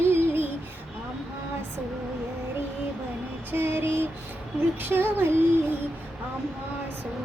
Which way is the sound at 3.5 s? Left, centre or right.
Right.